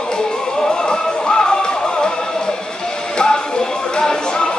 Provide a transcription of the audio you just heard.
看我燃烧。